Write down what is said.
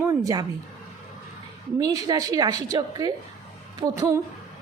যাবে? মেষ রাশি রাশিচক্রের প্রথম।